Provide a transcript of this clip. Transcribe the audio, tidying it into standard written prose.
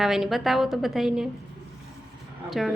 બતાવો તો બધાને. જો.